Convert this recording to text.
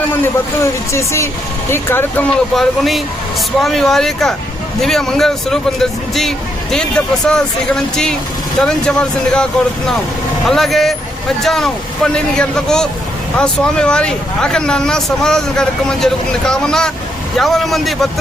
మంది భక్తులు విచ్చేసి ఈ కార్యక్రమంలో పాల్గొని స్వామి వారి యొక్క దివ్య మంగళ స్వరూపం దర్శించి తీర్థ ప్రసాదం స్వీకరించి తరించవలసిందిగా కోరుతున్నాం. అలాగే మధ్యాహ్నం 12 గంటలకు ఆ స్వామివారి అఖండ అన్న సమారాధన కార్యక్రమం జరుగుతుంది. కావున 50 మంది భక్తులు.